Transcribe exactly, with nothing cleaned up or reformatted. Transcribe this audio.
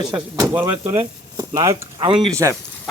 বড় ভাইয়ের তনে নায়ক আলমগীর সাহেব।